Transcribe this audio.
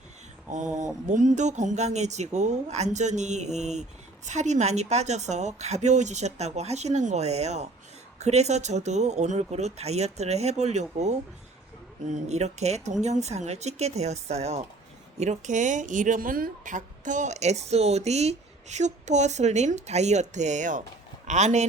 몸도 건강해지고 완전히 살이 많이 빠져서 가벼워지셨다고 하시는 거예요. 그래서 저도 오늘부로 다이어트를 해보려고 이렇게 동영상을 찍게 되었어요. 이렇게 이름은 닥터 SOD 슈퍼 슬림 다이어트예요. 안에.